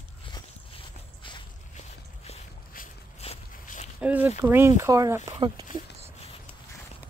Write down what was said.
It was a green car that parked.